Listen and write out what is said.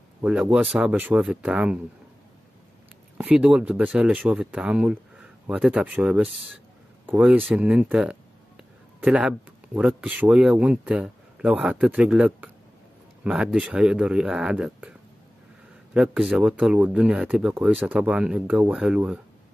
والأجواء صعبة شوية في التعامل. في دول بتبقى سهلة شوية في التعامل وهتتعب شوية، بس كويس إن أنت تلعب وركز شوية، وأنت لو حطيت رجلك محدش هيقدر يقعدك. ركز يا بطل والدنيا هتبقى كويسة. طبعا الجو حلو.